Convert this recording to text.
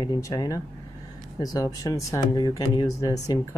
Made in China. There's options, and you can use the SIM card.